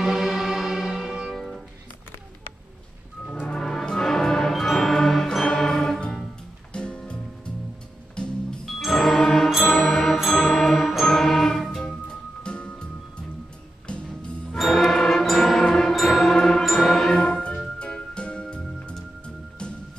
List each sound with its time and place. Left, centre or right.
0.0 s music: centre
3.4 s music: centre
8.6 s music: centre; by 12.8 s left
14.6 s music: centre